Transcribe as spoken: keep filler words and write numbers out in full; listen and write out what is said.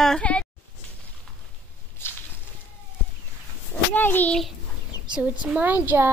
Alrighty, so it's my job.